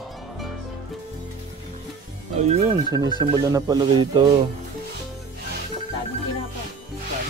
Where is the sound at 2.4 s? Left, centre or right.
Right.